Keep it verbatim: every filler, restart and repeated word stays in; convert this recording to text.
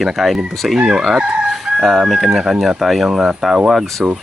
Kinakain din to sa inyo at uh, may kanya-kanya tayong uh, tawag. So